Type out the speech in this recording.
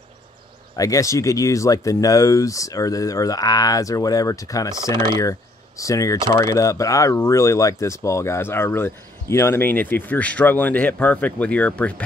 I guess you could use like the nose or the eyes or whatever to kind of center your target up. But I really like this ball, guys. I really, you know what I mean? If you're struggling to hit perfect with your